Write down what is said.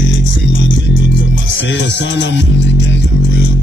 Free my clique, crip my cell. Son of money gang, I rap.